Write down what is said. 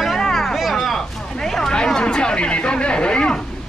没有了，没有了。他一直叫你，你都没有回应。